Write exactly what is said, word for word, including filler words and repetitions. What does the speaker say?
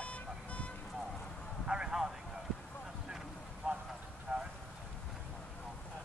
Harry Harding, though, just two five thousand carriage.